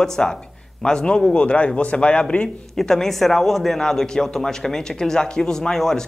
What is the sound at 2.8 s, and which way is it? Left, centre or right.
A man's voice, centre.